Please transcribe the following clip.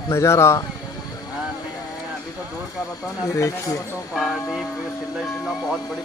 नज़ारा। अभी तो दूर का बताओ ना, देखिए। पहाड़ी बहुत बड़ी।